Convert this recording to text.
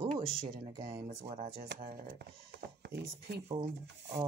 Bullshit in the game is what I just heard. These people.